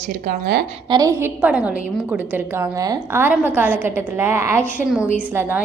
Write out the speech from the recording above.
நடிச்சிருக்காங்க. நிறைய ஹிட் படங்களையும் கொடுத்துருக்காங்க. ஆரம்ப காலகட்டத்தில் ஆக்ஷன் மூவிஸில் தான்.